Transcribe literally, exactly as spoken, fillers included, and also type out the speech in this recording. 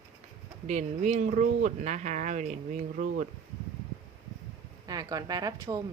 เด่นวิ่งรูดนะคะเด่นวิ่งรูด ก่อนไปรับชม